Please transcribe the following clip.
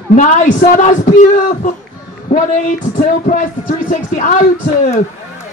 Nice. Oh, that's beautiful. 180 to tail press to 360 out to.